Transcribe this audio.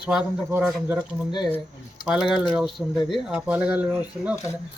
స్వాతంత్ర పోరాటం జరగకముందే పాలెగాళ్ళ వ్యవస్థ ఉండేది. ఆ పాలెగాళ్ళ వ్యవస్థలో.